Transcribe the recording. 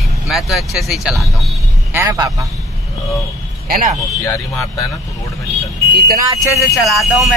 मैं तो अच्छे से ही चलाता हूँ, है ना पापा? है ना? होशियारी मारता है ना तो रोड में निकल। इतना अच्छे से चलाता हूँ मैं।